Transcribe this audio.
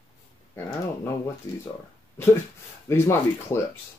And I don't know what these are. These might be clips.